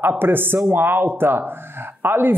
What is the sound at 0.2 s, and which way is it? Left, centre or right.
Speech, right.